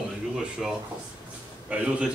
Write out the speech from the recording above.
我们如果说。